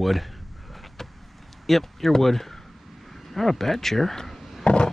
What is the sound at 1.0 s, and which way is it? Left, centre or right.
Vehicle, centre.